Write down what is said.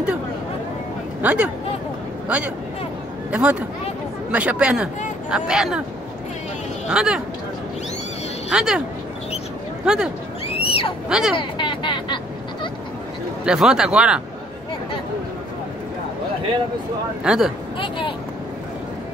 Anda, anda, anda. Levanta. Mexe a perna. A perna. Anda. Anda. Anda. Anda. Levanta agora. Anda.